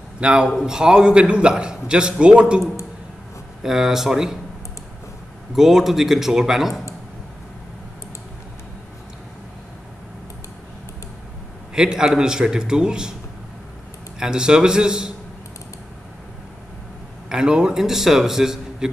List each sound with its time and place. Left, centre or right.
0.2 s a man's voice: centre
3.6 s a man's voice: centre
5.5 s a man's voice: centre
11.7 s a man's voice: centre
14.2 s a man's voice: centre
17.3 s a man's voice: centre